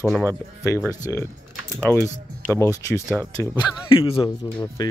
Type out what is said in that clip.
One of my favorites, dude. I was the most juiced up too, but he was always one of my favorites.